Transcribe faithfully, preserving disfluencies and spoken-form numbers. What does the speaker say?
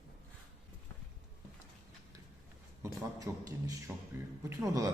Mutfak çok geniş, çok büyük. Bütün odalar.